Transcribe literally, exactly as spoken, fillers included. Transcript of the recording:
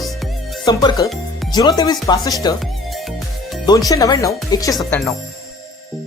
संपर्क झिरो तेवीस बासष्ट दोनशे नव्याण्णव एकशे सत्त्याण्णव.